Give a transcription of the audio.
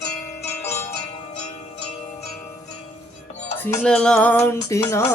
శిలలాంటి నా.